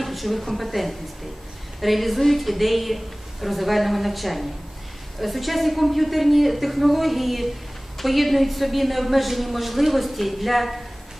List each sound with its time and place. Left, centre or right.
0.0 s a woman's voice: centre